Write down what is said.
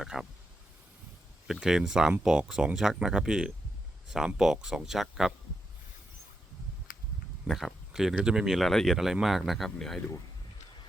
นะครับ เป็นเครน3ปอก2ชักนะครับพี่3ปอก2ชักครับ นะครับเครนก็จะไม่มีรายละเอียดอะไรมากนะครับเดี๋ยวให้ดู